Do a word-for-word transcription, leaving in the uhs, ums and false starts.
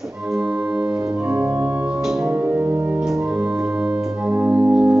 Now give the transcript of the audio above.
(no speech)